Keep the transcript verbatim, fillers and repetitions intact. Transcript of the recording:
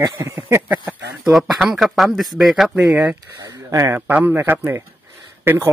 ตัวปั๊มครับปั๊มดิสเบรกครับนี่ไง อ่าปั๊มนะครับนี่ เป็นของ